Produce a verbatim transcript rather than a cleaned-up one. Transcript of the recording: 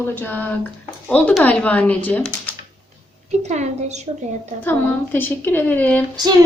Olacak. Oldu galiba anneciğim. Bir tane de şuraya da. Tamam, teşekkür ederim. Şimdi.